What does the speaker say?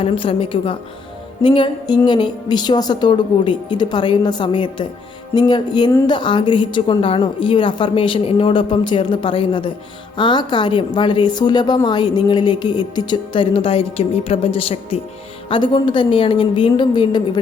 ശ്രമിക്കുക. നിങ്ങൾ ഇങ്ങനെ വിശ്വാസത്തോടു കൂടി ഇത് പറയുന്ന സമയത്ത് നിങ്ങൾ എന്ത് ആഗ്രഹിച്ചുകൊണ്ടാണോ ഈ ഒരു അഫർമേഷൻ എന്നോടൊപ്പം ചേർന്ന് പറയുന്നത്, ആ കാര്യം വളരെ സുലഭമായി നിങ്ങളിലേക്ക് എത്തിച്ചു തരുന്നതായിരിക്കും ഈ പ്രപഞ്ചശക്തി. അതുകൊണ്ട് തന്നെയാണ് ഞാൻ വീണ്ടും വീണ്ടും ഇവിടെ.